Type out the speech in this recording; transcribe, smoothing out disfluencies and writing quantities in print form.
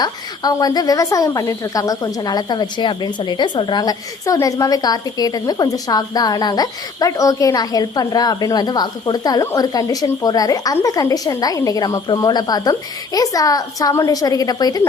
அவங்க வந்து விவசாயம் பண்ணிட்டு இருக்காங்க கொஞ்சம் நிலத்தை வச்சு அப்படின்னு சொல்லிட்டு சொல்றாங்க. ஸோ நிஜமாவே கார்த்திக் கேட்டதுமே கொஞ்சம் ஷாக் தான் ஆனாங்க. பட் ஓகே நான் ஹெல்ப் பண்றேன் அப்படின்னு வந்து வாக்கு கொடுத்தாலும் ஒரு கண்டிஷன் போடுறாரு. அந்த கண்டிஷன் தான் இன்னைக்கு நம்ம ப்ரொமோல பார்த்தோம். எஸ், சாமுண்டீஸ்வரி கிட்ட போயிட்டு.